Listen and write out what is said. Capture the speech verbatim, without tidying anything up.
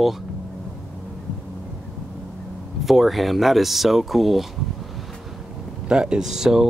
For him. That is so cool. That is so